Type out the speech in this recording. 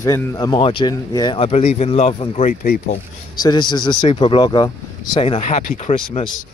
In a margin, yeah, I believe in love and great people. So this is a Superblogger saying a happy Christmas.